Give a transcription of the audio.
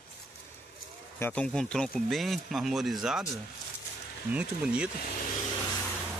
Já estão com o tronco bem marmorizado, muito bonito.